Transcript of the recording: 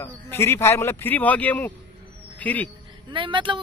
Free fire मतलब free भयो game free नहीं मतलब।